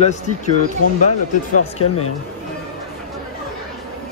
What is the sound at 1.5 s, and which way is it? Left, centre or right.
Speech, left.